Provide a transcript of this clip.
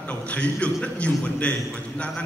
Đầu thấy được rất nhiều vấn đề và chúng ta đang.